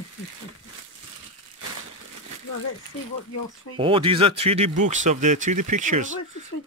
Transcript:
Well, let's see what your three. Oh, these are 3D books of the 3D pictures. Oh, where's the three?